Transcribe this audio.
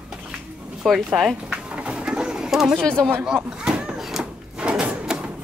45. Well, how much was the one?